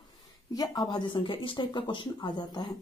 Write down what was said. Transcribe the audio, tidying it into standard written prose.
या अभाज्य संख्या, इस टाइप का क्वेश्चन आ जाता है।